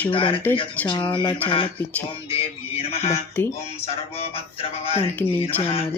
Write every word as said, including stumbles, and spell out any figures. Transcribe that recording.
శివుడు అంటే చాలా చాలా పిచ్చి భక్తి, దానికి మించి అనాలి.